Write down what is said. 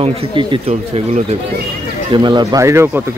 অংশে কি কি চলছে এগুলো দেখবো, যে মেলার বাইরেও কত।